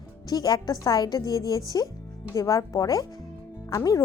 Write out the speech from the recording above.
ঠিক একটা সাইডে দিয়ে দিয়েছি। দেওয়ার পরে আমি